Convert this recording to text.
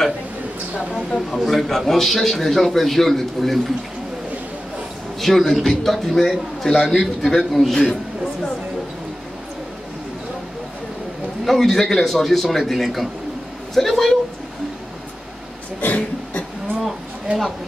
On cherche les gens pour faire Jeux olympiques. Jeux olympiques, toi tu mets, c'est la nuit, tu fais ton jeu. Quand vous disiez que les sorciers sont les délinquants, c'est des voyous. Moi, elle a.